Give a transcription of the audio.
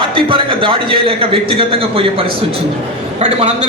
Party పరంగా దాడి చేయలేక వ్యక్తిగతంగా పోయే పరిస్థితి వచ్చింది. కాబట్టి మనందరం.